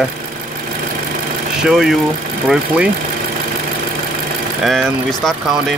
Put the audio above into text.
Show you briefly, and we start counting.